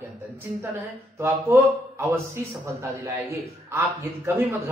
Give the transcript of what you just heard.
अंतर चिंतन है, तो आपको अवश्य सफलता दिलाएगी। आप यदि कभी मत।